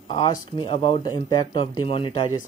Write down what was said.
Ask me about the impact of demonetization.